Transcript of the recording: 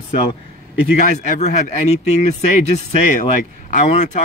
So if you guys ever have anything to say, just say it. Like, I want to talk.